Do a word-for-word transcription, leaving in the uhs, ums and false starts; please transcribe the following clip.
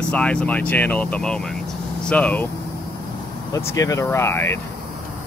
Size of my channel at the moment. So, let's give it a ride.